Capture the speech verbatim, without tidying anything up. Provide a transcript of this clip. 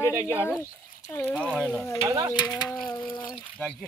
খাওয়া হয় না।